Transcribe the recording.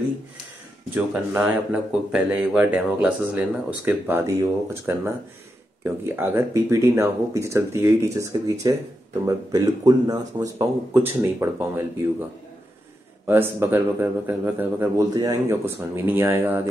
जो करना है अपना को पहले एक बार डेमो क्लासेस लेना, उसके बाद ही वो कुछ करना, क्योंकि अगर पीपीटी ना हो पीछे चलती हुई टीचर्स के पीछे तो मैं बिल्कुल ना समझ पाऊँ, कुछ नहीं पढ़ पाऊँ एलपीयू का। बस बकर बकर बकर बकर बकर बोलते जाएंगे और कुछ समझ में नहीं आएगा आगे।